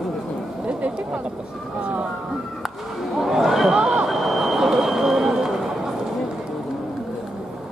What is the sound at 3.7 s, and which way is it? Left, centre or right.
Vehicle, centre.